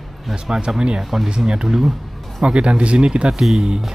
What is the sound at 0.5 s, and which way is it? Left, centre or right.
Speech, right.